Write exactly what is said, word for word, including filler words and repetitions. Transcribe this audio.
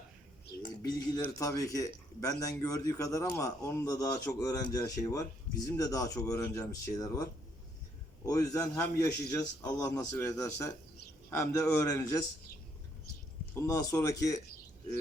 E, Bilgileri tabii ki benden gördüğü kadar ama onun da daha çok öğreneceği şey var. Bizim de daha çok öğreneceğimiz şeyler var. O yüzden hem yaşayacağız Allah nasip ederse hem de öğreneceğiz. Bundan sonraki